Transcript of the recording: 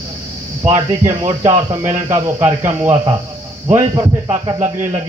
Party के मोर्चा और सम्मेलन का वो कार्यक्रम हुआ था, वहीं पर से ताकत लगने लगी।